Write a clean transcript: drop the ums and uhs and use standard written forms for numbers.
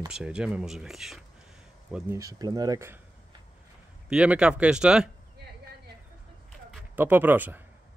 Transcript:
Przejedziemy może w jakiś ładniejszy plenerek. Pijemy kawkę jeszcze? Nie, ja nie. To poproszę.